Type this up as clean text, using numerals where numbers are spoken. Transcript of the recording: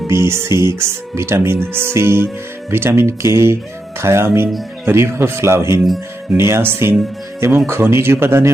B6, vitamin C, vitamin K, thiamine, riboflavin, niacin এবং খনিজ উপাদানে।